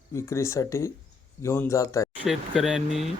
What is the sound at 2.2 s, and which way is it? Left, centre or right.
Speech, centre.